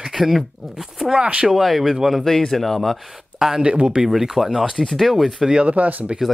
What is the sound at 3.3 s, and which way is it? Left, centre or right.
Speech, centre.